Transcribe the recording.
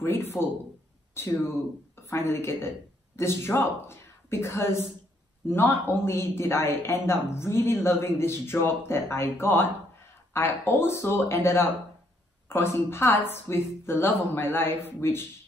Grateful to finally get this job, because not only did I end up really loving this job that I got, I also ended up crossing paths with the love of my life, which